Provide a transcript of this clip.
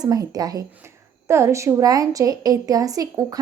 माहिती आहे. तर शिवरायांचे ऐतिहासिक उखाणे.